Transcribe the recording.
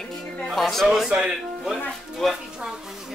I'm so excited. What? You might be drunk when you get.